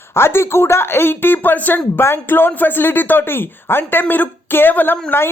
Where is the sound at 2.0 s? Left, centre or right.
Left.